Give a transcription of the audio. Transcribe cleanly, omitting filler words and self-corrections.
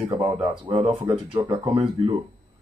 Think about that? Well, don't forget to drop your comments below.